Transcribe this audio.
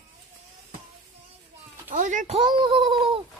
Oh, they're cold.